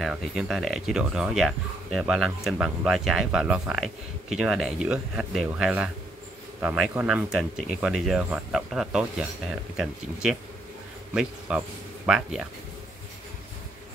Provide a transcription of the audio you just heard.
Nào thì chúng ta để chế độ đó và để balance cân bằng loa trái và loa phải. Khi chúng ta để giữa hát đều hai loa. Và máy có 5 cần chỉnh equalizer hoạt động rất là tốt giờ. Đây là cái cần chỉnh chép, mic và bass dạ.